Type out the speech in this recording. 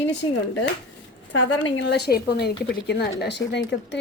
Finishing ഉണ്ട്. സാധാരണ ഇങ്ങനെയുള്ള ഷേപ്പൊന്നും എനിക്ക് പിടിക്കുന്നതല്ല, പക്ഷേ ഇതെനിക്ക് ഒത്തിരി.